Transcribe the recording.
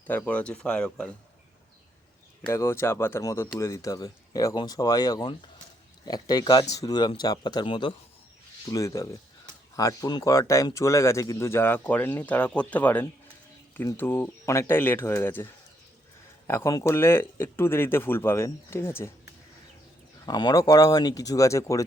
তারপর হচ্ছে fire opal, এটাকেও চা পাতার মতো তুলে দিতে হবে। এরকম সবাই এখন একটাই কাজ, শুধু এরকম চা পাতার মতো তুলে দিতে হবে। হার্ড প্রুন করার টাইম চলে গেছে, কিন্তু যারা করেননি তারা করতে পারেন, কিন্তু অনেকটাই লেট হয়ে গেছে। এখন করলে একটু দেরিতে ফুল পাবেন, ঠিক আছে। আমারও করা হয়নি, কিছু গাছে করেছি।